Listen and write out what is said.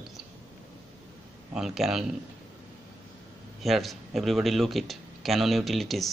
On Canon. Here everybody look it, Canon utilities.